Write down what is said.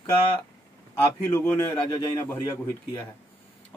आप ही लोगों ने राजा जाइना बहरिया को हिट किया है।